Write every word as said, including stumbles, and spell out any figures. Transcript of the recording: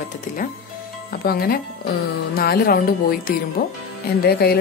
പറ്റത്തില്ല. അപ്പോൾ അങ്ങനെ നാല് റൗണ്ട് പോയി തീരുമ്പോൾ എൻ്റെ കയ്യിൽ.